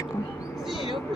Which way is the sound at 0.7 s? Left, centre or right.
Centre.